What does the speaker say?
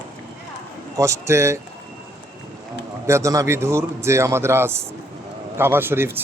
কষ্টে বেদনা বিধুর যে আমাদের আজ কাবা শরীফ।